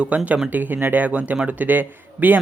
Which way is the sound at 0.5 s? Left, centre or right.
Right.